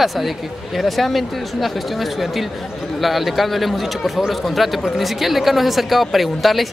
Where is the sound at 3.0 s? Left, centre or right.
Centre.